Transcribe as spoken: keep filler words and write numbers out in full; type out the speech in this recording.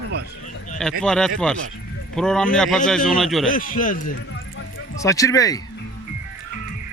Et var, et var. Programı yapacağız ona göre. Zakir Bey.